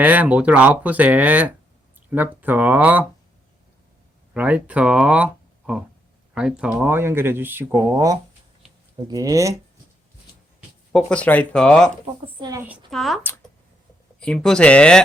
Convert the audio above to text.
모듈 아웃풋에 left, right, right 연결해 주시고 여기 포커스라이트, 포커스라이트. 인풋에.